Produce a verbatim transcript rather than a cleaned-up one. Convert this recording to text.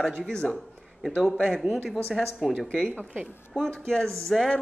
A divisão. Então eu pergunto e você responde, ok? Ok. Quanto que é zero?